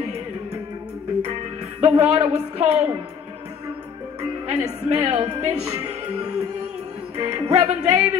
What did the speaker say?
The water was cold and it smelled fishy. Reverend David.